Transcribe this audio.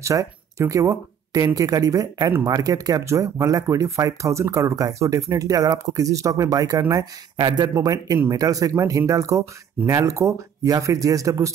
अच्छा है क्योंकि वो 10 के करीब है and market cap जो है 1,25,000 करोड़ का है। सो डेफिनेटली अगर आपको किसी स्टॉक में बाई करना है at that moment in metal segment, Hindalco, NALCO या फिर JSW।